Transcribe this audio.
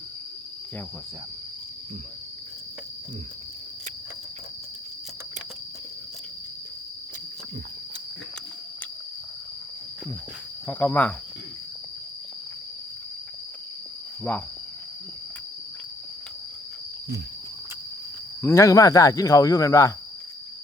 แจ่วโคตรแซ่บ เขาก็มา ว้าว มันยังมาจ้า กินข้าวอยู่แม่นบ่